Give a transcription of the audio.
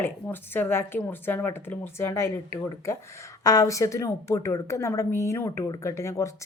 മുറിച്ച് ചെറുതാക്കി മുറിച്ചാണ്ട് വട്ടത്തിൽ മുറിച്ചാണ്ട് അതിലിട്ട് കൊടുക്കുക. ആവശ്യത്തിന് ഉപ്പ് ഇട്ട് കൊടുക്കുക. നമ്മുടെ മീനും ഇട്ട് കൊടുക്കട്ടെ. ഞാൻ കുറച്ച്.